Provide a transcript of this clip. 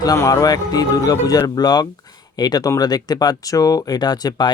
আরও একটি দুর্গাপূজার ব্লগ, এইটা তোমরা দেখতে পাচ্ছ। এটা হচ্ছে।